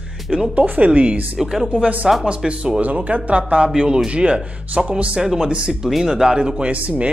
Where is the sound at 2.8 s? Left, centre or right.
Right.